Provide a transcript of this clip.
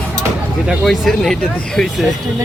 যেটা কইছেন এইটা দিয়ে হইছে।